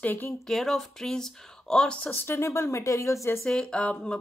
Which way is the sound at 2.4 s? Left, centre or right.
Left.